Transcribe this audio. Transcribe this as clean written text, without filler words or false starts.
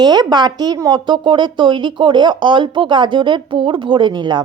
বাটির মতো করে তৈরি করে অল্প গাজরের পুর ভরে নিলাম।